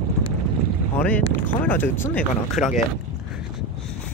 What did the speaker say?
あれ、カメラで映んねえかな、クラゲ。